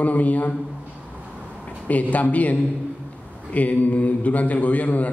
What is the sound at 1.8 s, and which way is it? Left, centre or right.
A man's voice, left.